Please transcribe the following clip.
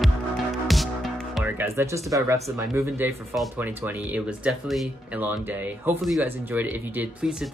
Alright guys, that just about wraps up my move-in day for fall 2020. It was definitely a long day. Hopefully you guys enjoyed it. If you did, please hit